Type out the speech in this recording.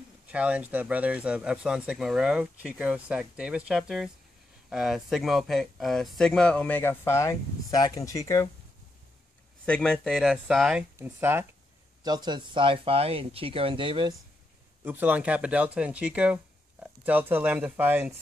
Challenge the brothers of Epsilon Sigma Rho, Chico, Sac, Davis chapters, Sigma Omega Phi, Sac and Chico, Sigma Theta Psi and Sac, Delta Psi Phi in Chico and Davis, Upsilon Kappa Delta in Chico, Delta Lambda Phi in